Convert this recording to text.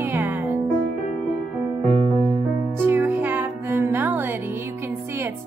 And to have the melody, you can see it's